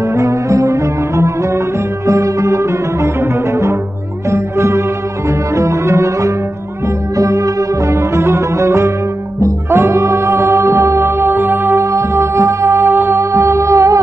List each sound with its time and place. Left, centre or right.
0.1 s music: right
4.3 s music: right
13.1 s music: right